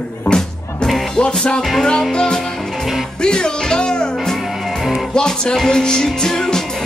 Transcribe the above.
Watch out, brother, be alert. Whatever you do.